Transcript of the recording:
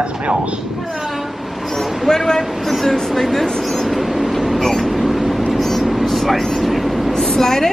Mills. Hello. Where do I put this? Like this? No. Slide it. Slide it?